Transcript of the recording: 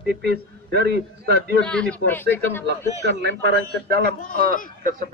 Tipis dari Stadion Mini Persegem, lakukan lemparan ke dalam ke.